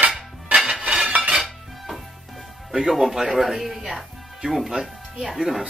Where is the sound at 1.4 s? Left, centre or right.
Centre.